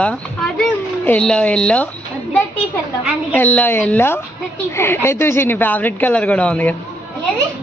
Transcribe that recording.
Yellow yellow yellow yellow. Tushi, నీ favourite colour కూడా ఉంది కదా.